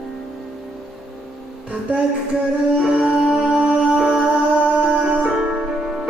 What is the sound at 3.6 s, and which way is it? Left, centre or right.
Music, right.